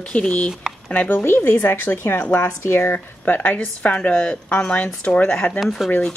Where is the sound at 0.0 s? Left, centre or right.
Centre.